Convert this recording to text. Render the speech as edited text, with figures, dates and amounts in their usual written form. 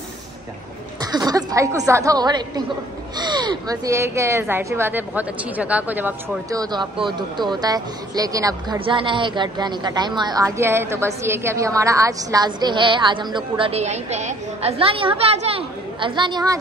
बस भाई को ज़्यादा ओवर एक्टिंग हो। बस ये है कि जाहिर सी बात है, बहुत अच्छी जगह को जब आप छोड़ते हो तो आपको दुख तो होता है, लेकिन अब घर जाना है, घर जाने का टाइम आ गया है। तो बस ये है कि अभी हमारा आज लास्ट डे है, आज हम लोग पूरा डे यहीं पे हैं। अजलान यहाँ पे आ जाएं, अजलान यहाँ।